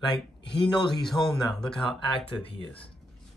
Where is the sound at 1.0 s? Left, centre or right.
Centre.